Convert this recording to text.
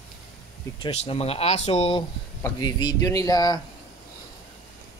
Pictures ng mga aso, pagvi-video nila.